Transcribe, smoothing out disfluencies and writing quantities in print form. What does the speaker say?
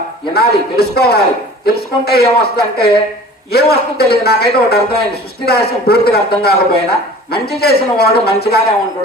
వినాలి, తెలుసుకోవాలి. తెలుసుకుంటే ఏమొస్తుందంటే ఏమొస్తుందో తెలియదు. నాకైతే ఒకటి అర్థమైంది, సృష్టి రహస్యం పూర్తిగా అర్థం కాకపోయినా మంచి చేసిన వాడు మంచిగానే ఉంటాడు.